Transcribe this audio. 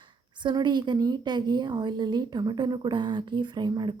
So ನೋಡಿ, ಈಗ ನೀಟಾಗಿ ಆಯಿಲಲ್ಲಿ ಟೊಮೆಟೊನೂ ಕೂಡ ಹಾಕಿ ಫ್ರೈ ಮಾಡ್ಕೊ.